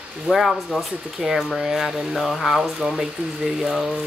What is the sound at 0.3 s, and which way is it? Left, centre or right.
Speech, centre.